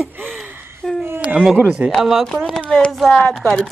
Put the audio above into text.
Amakuru se? Amakuru ni meza, twari.